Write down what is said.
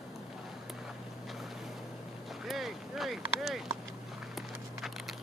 Sì, sì, sì.